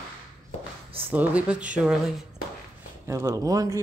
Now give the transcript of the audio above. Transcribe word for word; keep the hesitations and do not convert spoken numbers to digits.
Slowly but surely. Got a little laundry.